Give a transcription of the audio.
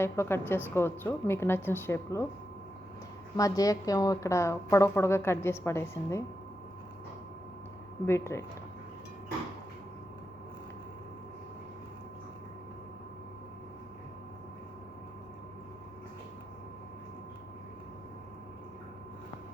టైప్లో కట్ చేసుకోవచ్చు మీకు నచ్చిన షేప్లో. మా జయక్కేమో ఇక్కడ పొడవు పొడవుగా కట్ చేసి పడేసింది బీట్రూట్.